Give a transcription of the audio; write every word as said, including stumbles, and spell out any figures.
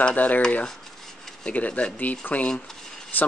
That area. They get it that deep clean. Some